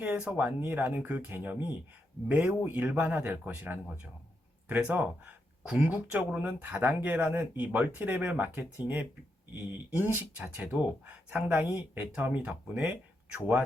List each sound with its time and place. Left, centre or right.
0.0 s speech: centre
4.9 s speech: centre
5.6 s speech: centre
10.2 s speech: centre
11.6 s speech: right